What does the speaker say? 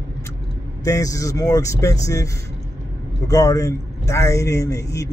Things is just more expensive regarding dieting and eating.